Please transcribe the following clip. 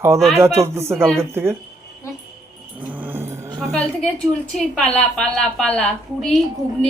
খাওয়া দাওয়া যা চলতেছে কালকের থেকে। সকাল থেকে চলছে পালা পালা পালা, পুরি ঘুগনি।